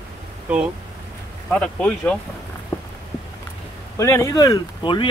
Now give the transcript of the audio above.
요 바닥 보이죠? 원래는 이걸 돌 위에.